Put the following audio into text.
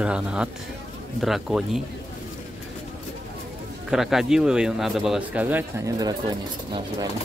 Гранат, драконий. Крокодиловый надо было сказать, а не драконий назвали.